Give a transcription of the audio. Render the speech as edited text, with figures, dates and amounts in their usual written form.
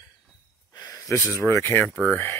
This is where the camper